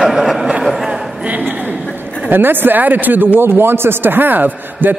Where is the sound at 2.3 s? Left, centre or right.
Right.